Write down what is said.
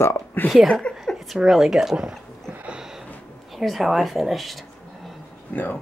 Up. Yeah, it's really good. Here's how I finished. No.